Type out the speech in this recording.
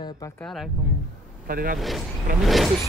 É pra caraca, mano. Tá ligado? Pra muitas pessoas.